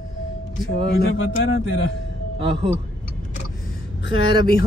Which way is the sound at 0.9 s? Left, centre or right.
Left.